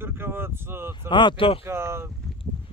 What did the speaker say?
Кркавец, Црна Петка.